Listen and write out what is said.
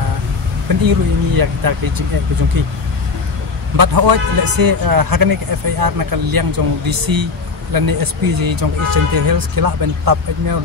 Pen iru ini ya kita ke jing e ke jongki. But hoi let's say hakane ke FIR na kal liang jong DC lane SP ji jong East Jaintia Hills kila ben tap ejmel.